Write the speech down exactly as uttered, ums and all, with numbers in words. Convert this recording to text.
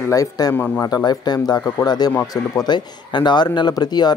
Life time అనమాట. Life time దాకా కూడా అదే మార్క్స్ ఉండిపోతాయి. అండ్ ఆరు నెలల ప్రతి ఆరు.